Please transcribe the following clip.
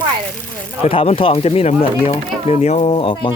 แต่ถ้ามันท้องจะมีน้ำเมือกเหนียวเหนียวๆออกบาง